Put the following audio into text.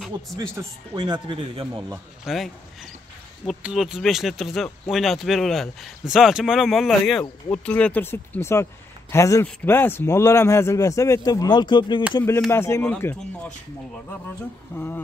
35 ta sut o'ynatib beradigan mollar. Qarang. 30-35 litrda o'ynatib beraveradi. Misol uchun mana mollarga 30 litr sut, misol hazil sut emas, mollar ham hazil emas, bu yerda mol ko'pligi uchun bilinmasligi mumkin. Tonna oshiq mollarda, Abrorjon.